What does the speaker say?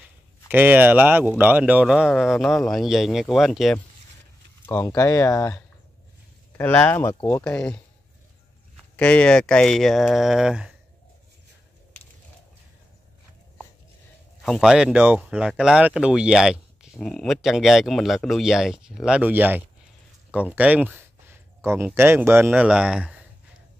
Cái lá ruột đỏ Indo nó là như vậy nghe cô bác anh chị em. Còn cái lá mà của cái cây không phải Indo là cái lá cái đuôi dài, mít chăn gai của mình là cái đuôi dài, lá đuôi dài. Còn kế bên đó là.